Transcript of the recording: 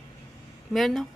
Meron.